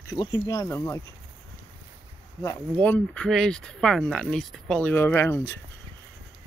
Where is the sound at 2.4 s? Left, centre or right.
Centre.